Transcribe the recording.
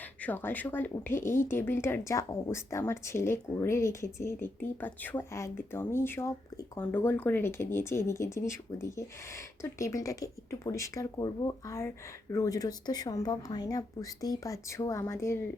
সকাল সকাল উঠে এই টেবিলটার যা অবস্থা আমার ছেলে করে রেখেছে, দেখতেই পাচ্ছ একদমই সব গন্ডগোল করে রেখে দিয়েছে, এদিকের জিনিস ওদিকে। তো টেবিলটাকে একটু পরিষ্কার করব, আর রোজ রোজ তো সম্ভব হয় না, বুঝতেই পারছো আমাদের।